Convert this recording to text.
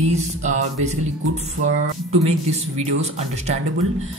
Is basically good for to make these videos understandable.